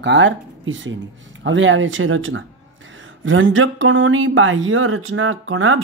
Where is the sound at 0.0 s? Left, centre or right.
Right.